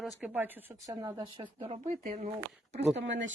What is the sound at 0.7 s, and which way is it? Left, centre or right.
Speech, right.